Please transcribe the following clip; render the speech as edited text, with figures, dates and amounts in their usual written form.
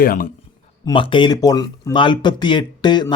ആണ്. മക്കയിലിപ്പോൾ 48,